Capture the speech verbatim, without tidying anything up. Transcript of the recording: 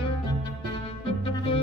(no speech)